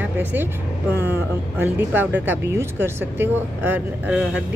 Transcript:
आप ऐसे हल्दी पाउडर का भी यूज कर सकते हो। हल्दी।